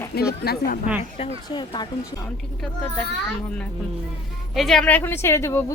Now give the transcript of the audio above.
নাসিমা আপা, একটা হচ্ছে কার্টুন। কাউন্টিংটা তো দেখা সম্ভব না এখন। এই যে আমরা এখনই ছেড়ে দেবো।